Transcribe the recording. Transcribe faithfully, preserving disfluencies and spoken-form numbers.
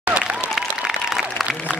Ladies and